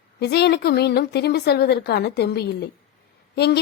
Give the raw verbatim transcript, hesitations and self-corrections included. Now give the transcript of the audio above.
விஜயனுக்கு மீண்டும் திரும்பி செல்வதற்கான தெம்பு இல்லை. எங்கே?